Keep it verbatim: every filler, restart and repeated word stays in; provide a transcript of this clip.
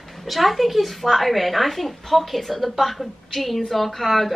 which I think is flattering. I think pockets at the back of jeans or cargo.